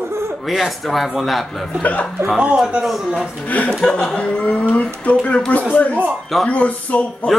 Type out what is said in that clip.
We still have one lap left, dude. Oh, I thought it was the last one. Dude, don't get in first place. Don't. You are so fucking